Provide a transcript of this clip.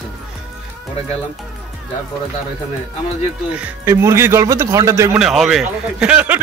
পরে গেলাম, যার পরে তার ওইখানে আমরা যেহেতু এই মুরগির গল্প তো ঘন্টা দুয়েক মনে হবে।